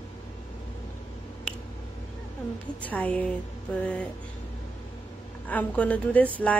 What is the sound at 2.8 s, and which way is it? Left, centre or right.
Speech, centre.